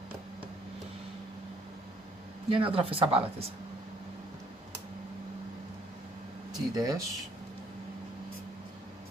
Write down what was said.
يعني اضرب في 7 على 9 T dash.